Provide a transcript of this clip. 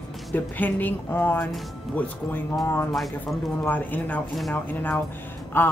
Depending on what's going on, like if I'm doing a lot of in and out, in and out, in and out.